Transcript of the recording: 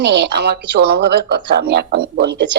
নিয়ে আমার কিছু অনুভবের কথা আমি এখন বলতে চাই।